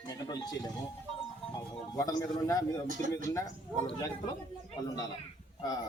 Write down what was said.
మేము కంట్రోల్ చేయలేము. గోడల మీద ఉన్నా, మిద్దెల మీద ఉన్నా వాళ్ళ జాగ్రత్తలో వాళ్ళు ఉండాలి.